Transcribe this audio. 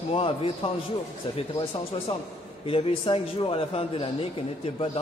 Mois avait 30 jours, ça fait 360. Il y avait 5 jours à la fin de l'année qui n'étaient pas dans